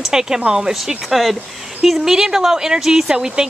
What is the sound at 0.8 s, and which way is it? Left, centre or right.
A woman's voice, centre.